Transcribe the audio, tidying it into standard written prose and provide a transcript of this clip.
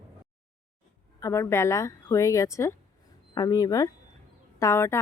আমার বেলা হয়ে গেছে, আমি এবার তাওয়াটা।